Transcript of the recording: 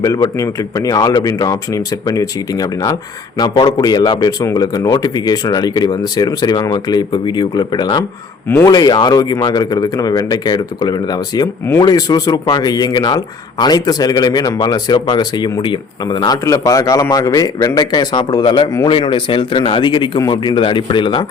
Bell பட்டனையும் click பண்ணி all அப்படின்ற ஆப்ஷனையும் செட் பண்ணி வச்சுக்கிட்டீங்க அப்படின்னா நான் போடக்கூடிய எல்லா அப்டேட்ஸும் உங்களுக்கு நோட்டிஃபிகேஷன் அடிக்கடி வந்து சேரும். சரி வாங்க மக்களே, இப்போ வீடியோக்குள்ளே போயிடலாம். மூளை ஆரோக்கியமாக இருக்கிறதுக்கு நம்ம வெண்டைக்காய் எடுத்துக்கொள்ள வேண்டியது அவசியம். மூளை சுறுசுறுப்பாக இயங்கினால் அனைத்து செயல்களையுமே நம்மளால் சிறப்பாக செய்ய முடியும். நமது நாட்டில் பல காலமாகவே வெண்டைக்காய் சாப்பிடுவதால் மூளையினுடைய செயல்திறன் அதிகரிக்கும் அப்படின்றது அடிப்படையில் தான்.